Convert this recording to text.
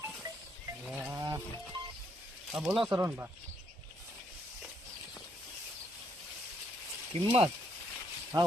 હા, બોલો સરવણભા. કિંમત? હા.